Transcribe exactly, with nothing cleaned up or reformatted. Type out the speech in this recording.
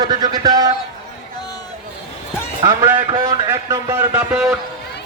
প্রতিযোগিতা। আমরা এখন এক নম্বর দাপট।